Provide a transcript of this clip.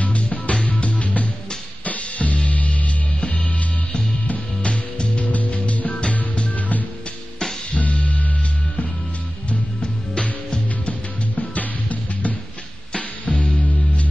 (no speech)